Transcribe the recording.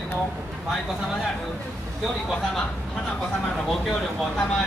の舞妓様である頼子様、花子様のご協力を賜。